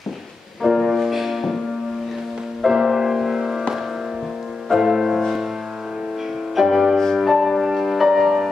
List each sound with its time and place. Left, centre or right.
0.8 s music: centre
2.6 s music: centre
4.6 s music: centre
6.5 s music: centre